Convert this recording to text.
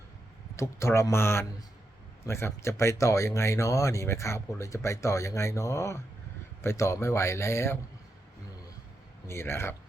ทุกข์ทรมาน นะครับ จะไปต่อยังไงเนาะนี่ไหมครับผมเลยจะไปต่อยังไงเนาะ ไปต่อไม่ไหวแล้ว นี่แหละครับ